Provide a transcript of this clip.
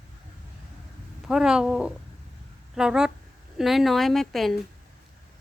เพราะเรารดน้อยๆไม่เป็น